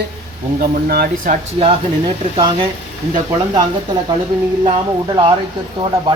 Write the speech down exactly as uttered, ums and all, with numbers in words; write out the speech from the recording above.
உங்க முன்னாடி சாட்சியாக நின்றுட்டு இருக்காங்க. இந்த குழந்தை அங்கத்துல கழுவினி இல்லாம உடல் ஆரோக்கியத்தோட.